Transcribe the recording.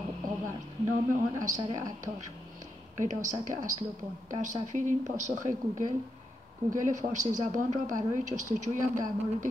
آورد. نام آن اثر عطار، قداست اصل و بن. در سفیر این پاسخ گوگل فارسی زبان را برای جستجویم در مورد.